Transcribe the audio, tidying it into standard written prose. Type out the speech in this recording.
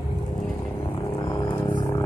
(no speech)